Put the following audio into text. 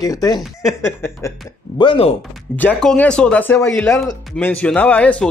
Que usted. Bueno, ya con eso Daseb Aguilar mencionaba eso.